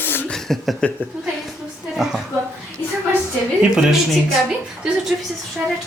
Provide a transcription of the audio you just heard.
Tutaj jest lustereczko. I zobaczcie, I prysznic. Ciekawi. To jest oczywiście suszareczka.